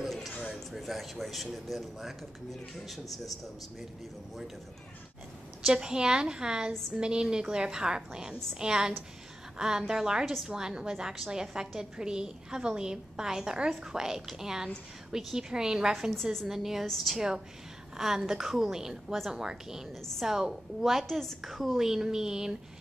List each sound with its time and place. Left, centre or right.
0.0 s a sound: centre
0.7 s speech: centre
5.7 s a woman's voice: centre
21.5 s a woman's voice: centre